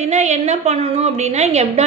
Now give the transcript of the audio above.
என்ன பண்ணணும் அப்படின்னா இங்கே F.